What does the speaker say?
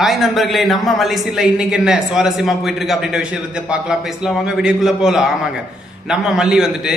Hi நண்பர்களே, நம்ம மல்லி சீரியல்ல இன்னைக்கு என்ன சுவாரஸ்யமா போயிட்டு இருக்கு அப்படின்ற விஷயத்தை பத்தி பார்க்கலாம், பேசலாம். வாங்க வீடியோக்குள்ள போகலாம். ஆமாங்க, நம்ம மல்லி வந்துட்டு